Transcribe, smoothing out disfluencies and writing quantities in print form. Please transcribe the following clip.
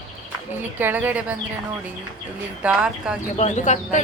ಇಲ್ಲಿ ಕೆಳಗಡೆ ಬಂದರೆ ನೋಡಿ, ಇಲ್ಲಿ ಡಾರ್ಕ್ ಆಗಿ.